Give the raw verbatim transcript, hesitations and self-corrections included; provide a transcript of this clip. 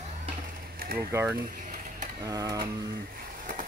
Little garden. Um,